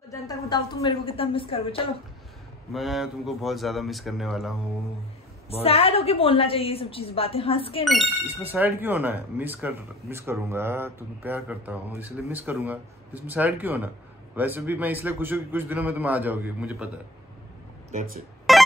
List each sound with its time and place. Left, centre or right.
0.1 s a woman's voice: centre
2.7 s speech: centre
5.5 s a woman's voice: centre
7.8 s speech: centre
18.5 s music: centre